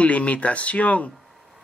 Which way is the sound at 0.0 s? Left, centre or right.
Left.